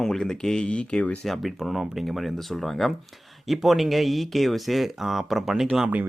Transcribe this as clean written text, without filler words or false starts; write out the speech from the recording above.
உங்களுக்கு இந்த eKYC update பண்ணணும் அப்படிங்கிற மாதிரி வந்து சொல்கிறாங்க. இப்போது நீங்கள் eKYC அப்புறம் பண்ணிக்கலாம் அப்படின்னு.